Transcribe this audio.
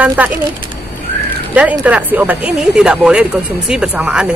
Ini. Dan interaksi obat ini tidak boleh dikonsumsi bersamaan dengan